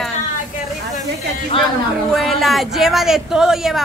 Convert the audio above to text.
Qué rico. Así es que aquí Abuela, lleva de todo, lleva.